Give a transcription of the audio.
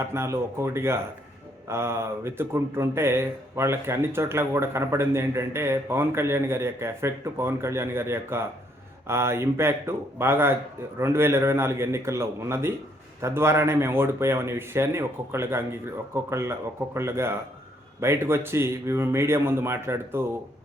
కారణాలు ఒక్కొక్కటిగా వెతుక్కుంటుంటే వాళ్ళకి అన్ని చోట్ల కూడా కనపడింది ఏంటంటే పవన్ కళ్యాణ్ గారి యొక్క ఎఫెక్ట్, పవన్ కళ్యాణ్ గారి యొక్క ఇంపాక్ట్ బాగా 2024 ఎన్నికల్లో ఉన్నది. తద్వారానే మేము ఓడిపోయామనే విషయాన్ని ఒక్కొక్కళ్ళుగా బయటకు వచ్చి మీడియా ముందు మాట్లాడుతూ.